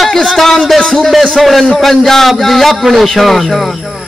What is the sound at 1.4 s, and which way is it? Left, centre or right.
A man's voice, centre.